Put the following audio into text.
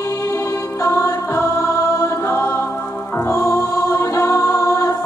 Tartanak, hogy.